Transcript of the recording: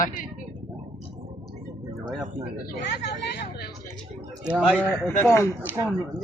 ভাই আপনার। কোন কোন?